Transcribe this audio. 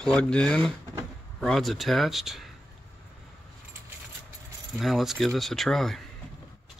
Plugged in, rods attached. Now let's give this a try.